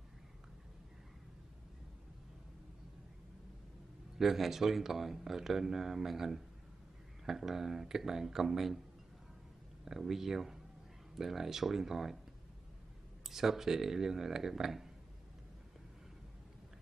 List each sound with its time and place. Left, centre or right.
4.2 s speech: centre
9.8 s speech: centre
13.3 s speech: centre